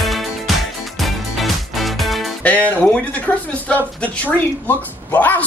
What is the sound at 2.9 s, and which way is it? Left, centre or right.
Speech, left.